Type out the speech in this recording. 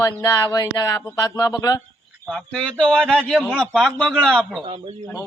ના આવે એના આપણો પાક ના બગડે. પાક તો એ તો વાત સાચી છે, મોણો પાક બગડે આપણો.